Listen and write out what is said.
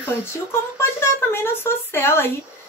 Infantil, como pode dar também na sua cela aí.